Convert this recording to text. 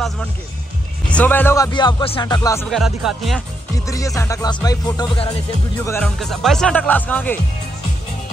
Class बन के। सो भाई लोग अभी आपको सांता क्लॉज वगैरह दिखाते हैं। इधर ये सांता क्लॉज भाई फोटो वगैरह लेते हैं, वीडियो वगैरह उनके साथ। भाई सांता क्लॉज कहाँ गए?